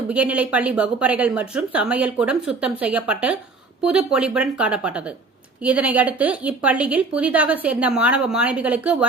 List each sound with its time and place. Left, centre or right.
0.1 s speech: centre